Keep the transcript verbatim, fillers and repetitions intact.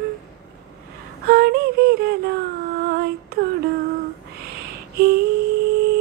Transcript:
അണിവിരലായി തൊടൂ. ഈ.